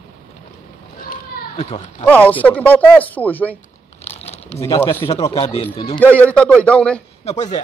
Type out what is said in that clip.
Aqui, ó. Ó, o seu gimbal tá sujo, hein? Isso aqui é as peças que já trocaram dele, entendeu? E aí, ele tá doidão, né? Não, pois é.